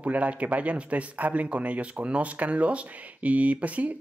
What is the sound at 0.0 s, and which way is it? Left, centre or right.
Speech, right.